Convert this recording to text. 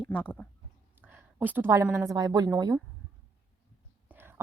Наклепи. Ось тут Валя мене називає больною.